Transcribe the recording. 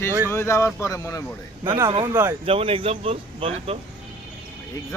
শেষ হয়ে যাওয়ার পরে মনে পড়ে। না না মামুন ভাই, যেমন এক্সাম্পল বলো তো।